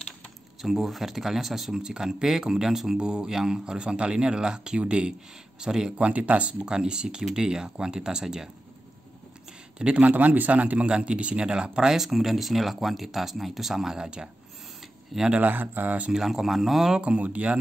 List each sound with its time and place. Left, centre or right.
0.6 s speech: centre
3.0 s speech: right
4.8 s a man's voice: right
5.6 s speech: centre
5.9 s a man's voice: right
6.7 s speech: right
9.8 s speech: right
10.0 s a man's voice: right
10.9 s speech: right
15.1 s speech: centre
15.4 s speech: right
16.1 s speech: centre
17.0 s a man's voice: right